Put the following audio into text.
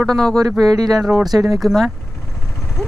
നോക്കും, ഒരു പേടിയില്ലാണ്ട് റോഡ് സൈഡിൽ നിൽക്കുന്ന.